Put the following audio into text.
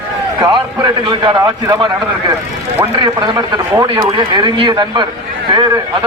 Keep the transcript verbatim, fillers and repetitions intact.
கார்பரேட்டுகளுக்கான ஆட்சி தான் நடந்திருக்கு. ஒன்றிய பிரதமர் திரு மோடி அவருடைய நெருங்கிய நண்பர் பேரு.